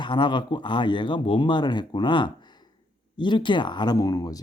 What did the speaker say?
다 나갖고 아, 얘가 뭔 말을 했구나, 이렇게 알아먹는 거지.